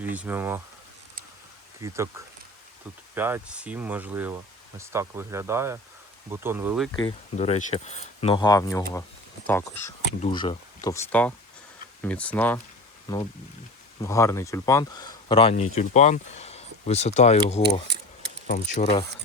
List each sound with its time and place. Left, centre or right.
0.2 s speech: centre
1.8 s speech: centre
6.9 s speech: centre